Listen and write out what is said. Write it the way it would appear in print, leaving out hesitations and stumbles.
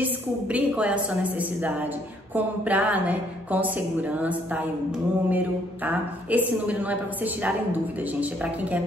Descobrir qual é a sua necessidade, comprar, né, com segurança, tá aí o número, tá? Esse número não é para vocês tirarem dúvida, gente, é para quem quer.